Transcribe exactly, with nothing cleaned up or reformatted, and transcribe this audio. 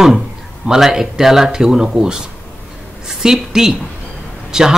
मला एकट्याला ठेवू नकोस. Sip tea. चहा.